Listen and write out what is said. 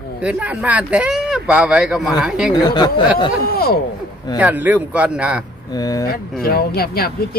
คือนานมาแต่ป่าไว้ก็มาหาเฮงอยู่ โอ้ ยันลืมก่อนนะ เออ เขียวเงียบๆอยู่ติ